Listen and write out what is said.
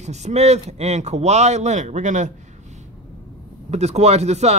Smith and Kawhi Leonard. We're going to put this Kawhi to the side.